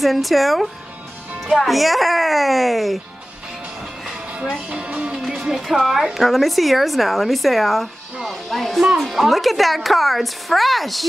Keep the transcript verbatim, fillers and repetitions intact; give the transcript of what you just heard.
In too? Got it. Yay! Here's my card. Oh, let me see yours now. Let me see. Uh, Oh, nice. Mom. Look at that card. It's fresh.